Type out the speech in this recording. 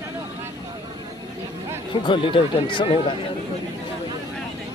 ଗଲିଟା tension ହେଇଗଲା।